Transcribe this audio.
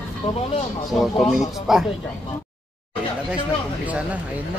So, 2 minutes pa. Ayun na guys, nag-umpisa na. Ayun na.